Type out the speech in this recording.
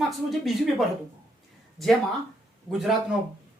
માર્ક્સનું જે બીજું પેપર હતું, જેમાં ગુજરાતનો